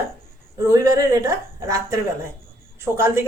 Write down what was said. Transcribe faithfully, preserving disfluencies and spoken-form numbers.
রবিবারের এটা রাত্রেবেলায়, সকাল থেকে।